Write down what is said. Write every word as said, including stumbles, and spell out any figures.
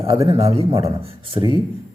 ಅದನ್ನೇ ನಾವೀಗ ಮಾಡೋಣ. ಶ್ರೀ.